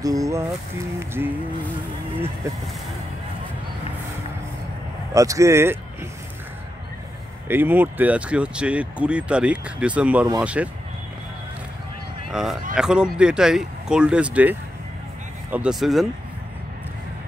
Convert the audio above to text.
दुआ कीजिए। আজকে এই মুহূর্তে, আজকে হচ্ছে 20 তারিখ ডিসেম্বর মাসের, এখন অবধি এটাই coldest day of the season.